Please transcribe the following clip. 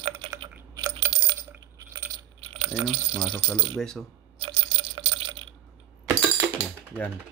Ayun oh, masok sa loob guys oh. Oh, yan.